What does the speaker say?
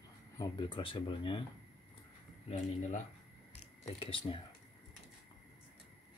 Mobil crossable-nya, dan inilah diecast-nya.